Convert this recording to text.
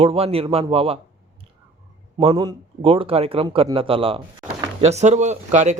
गोडवा निर्माण व्हावा म्हणून गोड कार्यक्रम करण्यात आला. या सर्व कार्यक्रम.